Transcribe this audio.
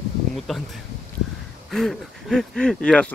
Мутанты. Ясно.